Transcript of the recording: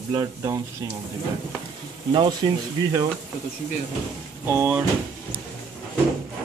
Blood downstream of the blood. Now since we have 저도 준비해서 or.